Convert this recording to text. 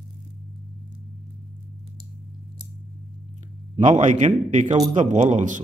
Now I can take out the ball also.